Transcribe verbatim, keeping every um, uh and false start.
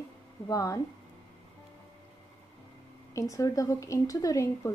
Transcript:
One. Insert the hook into the ring, pull.